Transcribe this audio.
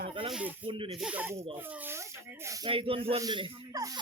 กำลังดูดฝุ่นอยู่นี่ พวกเจ้าบ่ฮู้บ่ ไงทวนๆ อยู่นี่